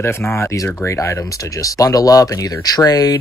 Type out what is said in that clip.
But if not, these are great items to just bundle up and either trade.